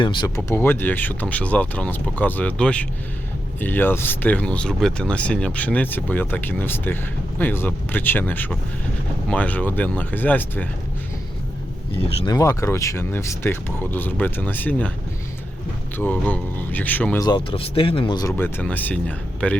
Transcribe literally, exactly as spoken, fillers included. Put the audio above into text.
Дивимося по погоді, якщо там ще завтра у нас показує дощ, і я встигну зробити насіння пшениці, бо я так і не встиг. Ну і за причини, що майже один на хазяйстві. І жнива, коротше, не встиг, походу, зробити насіння. То якщо ми завтра встигнемо зробити насіння, перевіримо.